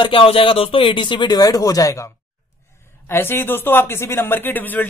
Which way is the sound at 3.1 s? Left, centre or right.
Left.